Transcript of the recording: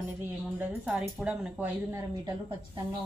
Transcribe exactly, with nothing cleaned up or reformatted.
అనేది ఏముండదు. సారీ కూడా మనకు ఐదున్నర మీటర్లు ఖచ్చితంగా.